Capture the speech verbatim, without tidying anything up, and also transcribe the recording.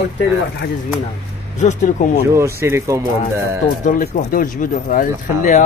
عاوتاني واحد الحاجة زوينة، جوج télécommandes. جوج télécommandes. توضر لك وحده وتجبد وحده، هذه تخليها.